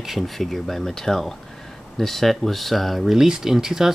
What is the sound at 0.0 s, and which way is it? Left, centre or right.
Speech, centre.